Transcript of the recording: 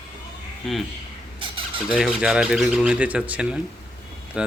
তো যাই হোক, যারা বেবিগুলো নিতে চাচ্ছিলেন তারা।